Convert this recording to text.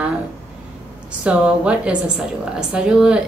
So what is a cedula? A cedula